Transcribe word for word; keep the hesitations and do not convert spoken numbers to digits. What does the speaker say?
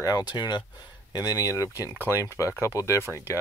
Altoona, and then he ended up getting claimed by a couple different guys.